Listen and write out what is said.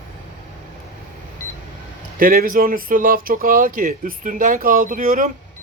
Televizyon üstü laf çok ağır ki üstünden kaldırıyorum.